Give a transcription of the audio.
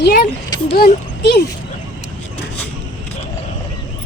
1, 2, 3.